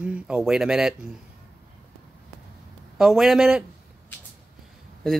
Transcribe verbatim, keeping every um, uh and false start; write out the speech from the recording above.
Oh, wait a minute. Oh, wait a minute. Is he